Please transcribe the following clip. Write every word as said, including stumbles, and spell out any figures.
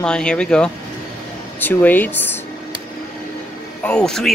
Line, here we go. Two eights. Oh, three.